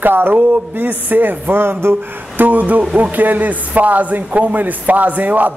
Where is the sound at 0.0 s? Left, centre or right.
Right.